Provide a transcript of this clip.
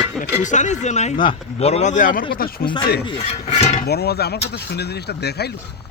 খুসানি যে নাই। না, বড় মাঝে আমার কথা শুনছে, বড় মাঝে আমার কথা শুনে জিনিসটা দেখাইলো।